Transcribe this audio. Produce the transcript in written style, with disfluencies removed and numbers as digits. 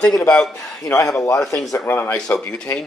Thinking about, you know, I have a lot of things that run on isobutane.